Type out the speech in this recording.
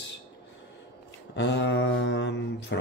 Van